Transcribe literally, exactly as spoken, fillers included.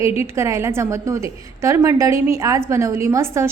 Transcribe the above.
Edit करायला जमत नव्हते. तर मंडळी, मी आज बनवली मस्त.